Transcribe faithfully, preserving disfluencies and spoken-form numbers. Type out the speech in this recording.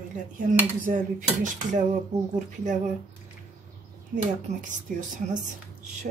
Böyle yanına güzel bir pirinç pilavı, bulgur pilavı, ne yapmak istiyorsanız. Şöyle.